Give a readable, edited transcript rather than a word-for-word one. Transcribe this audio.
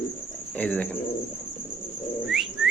এই যে দেখেন।